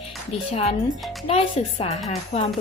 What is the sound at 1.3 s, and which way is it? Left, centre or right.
Speech, left.